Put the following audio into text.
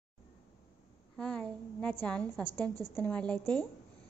Hi, నా channel first time చూస్తున్న వాళ్ళైతే.